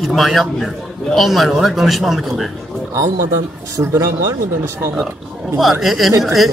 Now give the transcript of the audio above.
İdman yapmıyor. Online olarak danışmanlık alıyor. Almadan sürdüren var mı danışmanlık? Var.